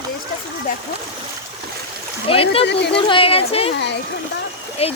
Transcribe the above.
প্লেসটা শুধু দেখো। এই তো পুকুর হয়ে গেছে। হ্যাঁ, এখানটা। এই।